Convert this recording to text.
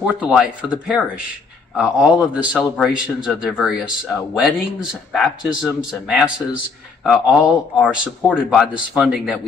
Support the life of the parish. All of the celebrations of their various weddings and baptisms and masses, all are supported by this funding that we